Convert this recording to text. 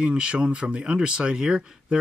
Being shown from the underside here, there